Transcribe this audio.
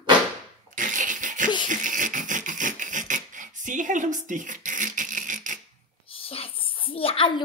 Sehr lustig. Ja, sehr.